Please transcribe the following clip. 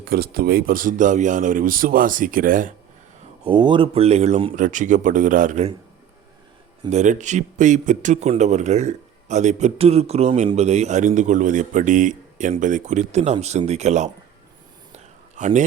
கிறிஸ்துவை, பரிசுத்தாவியானவரை விசுவாசிக்கிற ஒவ்வொரு பிள்ளைகளும் ரட்சிக்கப்படுகிறார்கள். இந்த ரட்சிப்பை பெற்றுக்கொண்டவர்கள் அதை பெற்றிருக்கிறோம் என்பதை அறிந்து கொள்வது எப்படி என்பதை குறித்து நாம் சிந்திக்கலாம். அநேக